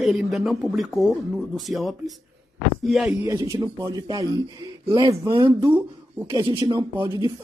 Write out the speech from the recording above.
Ele ainda não publicou no CIOPS, e aí a gente não pode estar aí levando o que a gente não pode de fato.